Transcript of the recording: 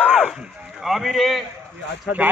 अभी ये।